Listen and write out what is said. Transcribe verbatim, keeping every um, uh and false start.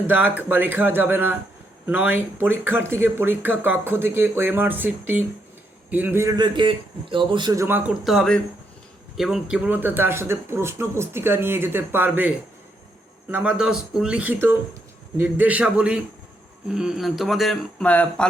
দাগ বা লেখা যাবে না। নয়, পরীক্ষার্থীকে পরীক্ষা কক্ষ থেকে ওএমআর সিটটি ইনভিজিলেটরকে অবশ্যই জমা করতে হবে এবং কেবলমাত্র তার সাথে প্রশ্ন পুস্তিকা নিয়ে যেতে পারবে। নাম্বার দশ, উল্লিখিত নির্দেশাবলী তোমাদের।